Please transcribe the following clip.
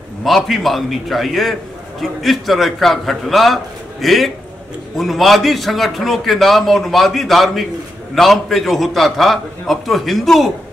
माफी मांगनी चाहिए कि इस तरह का घटना एक उन्मादी संगठनों के नाम और उन्मादी धार्मिक नाम पे जो होता था, अब तो हिंदू।